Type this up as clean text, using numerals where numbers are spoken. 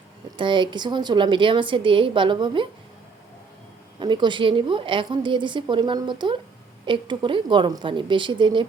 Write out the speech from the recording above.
তাই কিছুক্ষণ চুলা মিডিয়াম আছে দিয়েই ভালোভাবে আমি কষিয়ে নিব। এখন দিয়ে দিছি পরিমাণ মতো একটু করে গরম পানি, বেশি দিনে।